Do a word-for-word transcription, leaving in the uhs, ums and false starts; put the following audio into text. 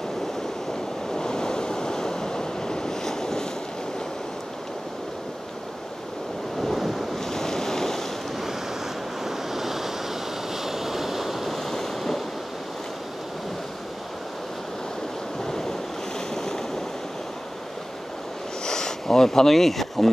어, 반응이 없네.